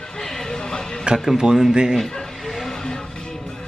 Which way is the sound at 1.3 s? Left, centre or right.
Centre.